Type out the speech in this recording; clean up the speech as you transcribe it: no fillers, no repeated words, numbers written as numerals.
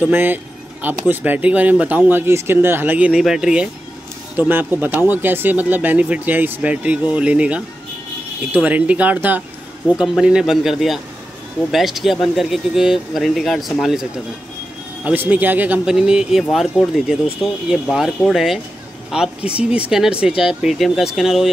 तो मैं आपको इस बैटरी के बारे में बताऊंगा कि इसके अंदर, हालांकि ये नई बैटरी है, तो मैं आपको बताऊंगा कैसे मतलब बेनिफिट है इस बैटरी को लेने का। एक तो वारंटी कार्ड था, वो कंपनी ने बंद कर दिया, वो बेस्ट किया बंद करके, क्योंकि वारंटी कार्ड संभाल नहीं सकता था। अब इसमें क्या क्या कंपनी ने ये बार कोड दे दिया दोस्तों, ये बार कोड है, आप किसी भी स्कैनर से, चाहे पेटीएम का स्कैनर हो या